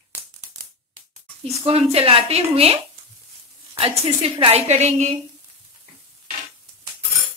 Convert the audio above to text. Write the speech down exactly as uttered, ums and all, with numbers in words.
इसको हम चलाते हुए अच्छे से फ्राई करेंगे।